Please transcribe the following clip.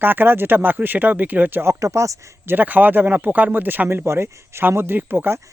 কাঁকড়া যেটা মাকড়ি সেটাও বিক্রি হচ্ছে। অক্টোপাস যেটা খাওয়া যাবে না, পোকার মধ্যে সামিল পড়ে, সামুদ্রিক পোকা।